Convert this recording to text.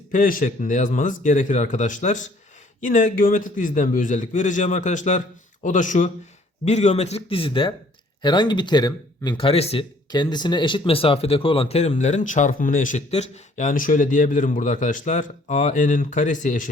P şeklinde yazmanız gerekir arkadaşlar. Yine geometrik diziden bir özellik vereceğim arkadaşlar. O da şu. Bir geometrik dizide herhangi bir terimin karesi kendisine eşit mesafedeki olan terimlerin çarpımına eşittir. Yani şöyle diyebilirim burada arkadaşlar. AN'in karesi eşittir.